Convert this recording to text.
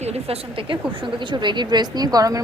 Tulip fashion থেকে খুব সুন্দর কিছু রেডি ড্রেস নিয়ে গরমের।